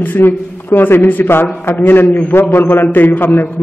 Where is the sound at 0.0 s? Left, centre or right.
Left.